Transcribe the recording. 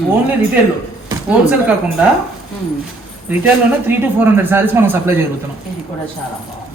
Only retail, wholesale కాకుండా రిటైల్లోనే 300 to 400 saris మనం supply చేయగలుగుతున్నాం. ఇది కూడా చాలా బాగుంది.